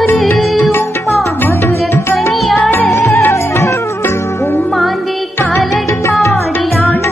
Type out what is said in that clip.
ഉമ്മ മധുരക്കനിയാണ്. ഉമ്മാന്റെ കാലടിപ്പാടിലാണ്.